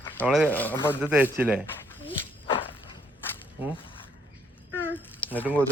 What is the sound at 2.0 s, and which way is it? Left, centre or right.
Dog, centre.